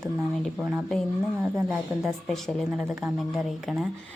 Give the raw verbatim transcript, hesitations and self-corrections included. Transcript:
തിന്നാൻ വേണ്ടി പോകണം. അപ്പോൾ ഇന്ന് നിങ്ങൾക്ക് എല്ലാവർക്കും എന്താ സ്പെഷ്യൽ എന്നുള്ളത് കമൻറ്റ് അറിയിക്കണേ.